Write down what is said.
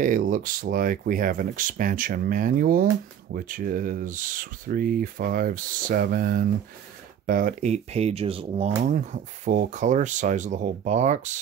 It looks like we have an expansion manual, which is 3, 5, 7, about 8 pages long, full color, size of the whole box.